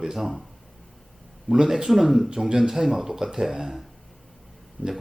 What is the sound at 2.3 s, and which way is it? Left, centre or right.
Speech, centre.